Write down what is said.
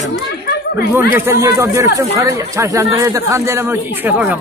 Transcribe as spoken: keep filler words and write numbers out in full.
Bir o'n gektar yerni olib berishdim, qarang, tashlandiq yerda qanday ishga solgan.